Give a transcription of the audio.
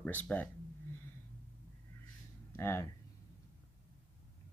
Respect. And.